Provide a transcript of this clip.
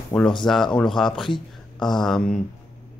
On leur a appris à.